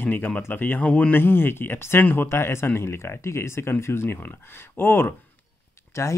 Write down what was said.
कहने का मतलब है, यहाँ वो नहीं है कि एब्सेंट होता है, ऐसा नहीं लिखा है, ठीक है, इससे कंफ्यूज नहीं होना। और चाहे।